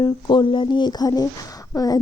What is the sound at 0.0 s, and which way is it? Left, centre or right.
A woman's voice, left.